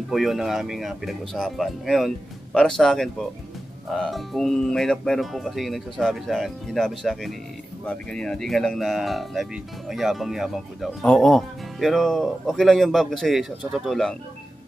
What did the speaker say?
Po yun ang aming pinag-usapan. Ngayon, para sa akin po, kung mayroon po kasi nagsasabi sa akin, sinabi sa akin ni Bobby kanina, di nga lang na video, ang yabang-yabang ko daw. Oo. Pero okay lang yun, Bob, kasi sa totoo lang,